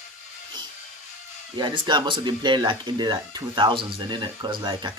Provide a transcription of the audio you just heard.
Yeah, this guy must have been playing like in the 2000s then, innit? Because like I